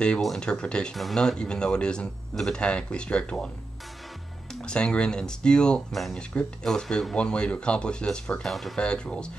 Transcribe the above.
Stable interpretation of nut, even though it isn't the botanically strict one. Sandgren and Steele manuscript illustrate one way to accomplish this for counterfactuals.